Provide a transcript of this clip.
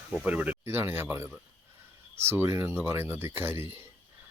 മൂപ്പര് വിടില്ല. ഇതാണ് ഞാൻ പറഞ്ഞത്, സൂര്യൻ എന്ന് പറയുന്ന ധിക്കാരി.